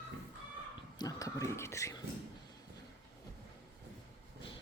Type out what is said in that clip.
Tabureyi getireyim.